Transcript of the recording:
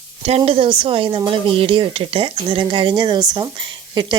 2 ദിവസമായി നമ്മൾ വീഡിയോ ഇട്ടിട്ട്. അന്നേരം കഴിഞ്ഞ ദിവസം ഇട്ട.